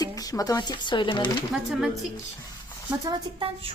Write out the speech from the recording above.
Matematik söylemedim. Matematikten.